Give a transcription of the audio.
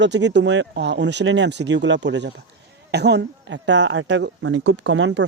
হচ্ছে কি তুমি অনুশীলনী এমসিকিউগুলো পড়ে যাবা। এখন আরেকটা মানে খুব কমন।